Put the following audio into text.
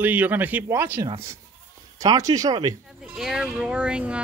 You're going to keep watching us. Talk to you shortly. Have the air roaring.